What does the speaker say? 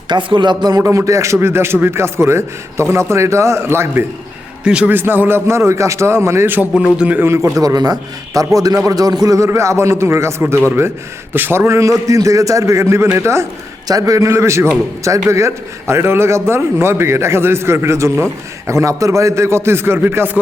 কাজ করলে আপনার মোটামুটি 100 পিস 150 ফিট কাজ করে, তখন আপনার এটা লাগবে। 300 পিস না হলে আপনার ওই কাজটা মানে সম্পূর্ণ উনি করতে পারবে না। তারপর দিন আবার যখন খুলে ফেলবে আবার নতুন করে কাজ করতে পারবে। তো সর্বনিম্ন 3 থেকে 4 প্যাকেট নেবেন। এটা 4 প্যাকেট নিলে বেশি ভালো, 4 প্যাকেট। আর এটা হলো আপনার 9 প্যাকেট 1000 স্কোয়ার ফিটের জন্য। এখন আপনার বাড়িতে কত স্কোয়ার ফিট কাজ।